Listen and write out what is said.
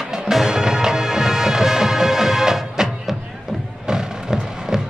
(no speech)